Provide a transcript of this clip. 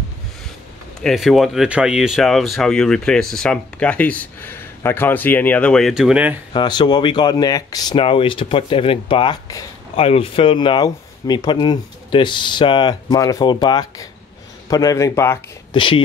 If you wanted to try yourselves how you replace the sump, guys, I can't see any other way of doing it. So what we got next now is to put everything back. I will film now me putting this manifold back, putting everything back, the shield.